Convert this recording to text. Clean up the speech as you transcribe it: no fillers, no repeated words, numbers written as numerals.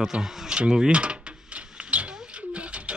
To się mówi.